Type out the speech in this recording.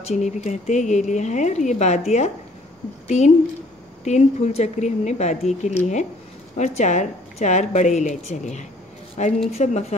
चीनी भी कहते हैं, ये लिया है। और ये बादिया तीन फूल चक्री हमने बादिए के लिए है और चार बड़े इलायची लिया है। और इन सब मसाले।